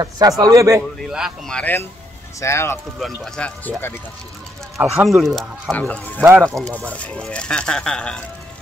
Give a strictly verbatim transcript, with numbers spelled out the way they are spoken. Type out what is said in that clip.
Sehat selalu ya, Be. Alhamdulillah kemarin saya waktu bulan puasa suka dikasih. Alhamdulillah, alhamdulillah. Alhamdulillah. Barakallah, barakallah. Iya.